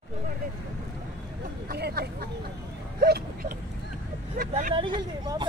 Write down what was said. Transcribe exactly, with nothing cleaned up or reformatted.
నన్ను అడిగింది.